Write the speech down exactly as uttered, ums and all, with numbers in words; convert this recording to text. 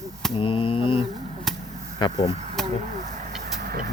อืม ประมาณนั้นค่ะ ครับผม อย่างมาก